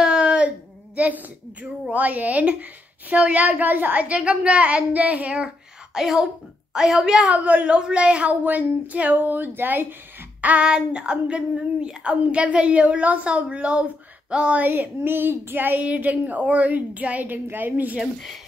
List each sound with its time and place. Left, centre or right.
0.0 s a sound: centre
0.9 s a woman's voice: right
5.9 s a woman's voice: centre
7.3 s speech: right
7.6 s speech: right
10.6 s a woman's voice: centre
14.6 s speech: right